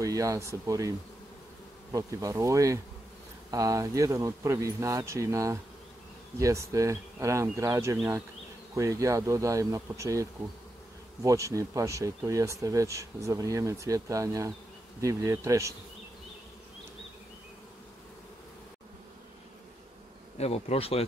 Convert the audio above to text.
I ja se borim protiv varoje, a jedan od prvih načina jeste ram građevnjak kojeg ja dodajem na početku voćne paše, to jeste već za vrijeme cvjetanja divlje trešnje. Evo, prošlo je